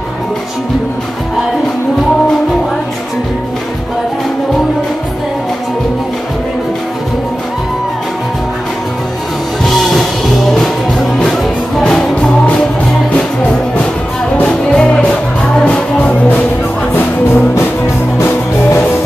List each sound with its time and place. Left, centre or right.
9.8 s music: centre
11.8 s music: centre
14.4 s music: centre
16.9 s music: left